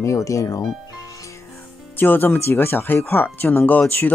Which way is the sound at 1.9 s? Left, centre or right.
Left.